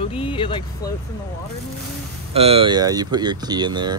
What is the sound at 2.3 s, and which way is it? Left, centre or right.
Speech, centre.